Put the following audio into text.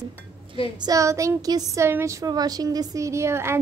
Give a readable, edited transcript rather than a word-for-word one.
So thank you so much for watching this video, and